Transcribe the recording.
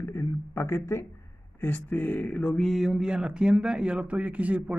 El paquete. Lo vi un día en la tienda y al otro día quise ir por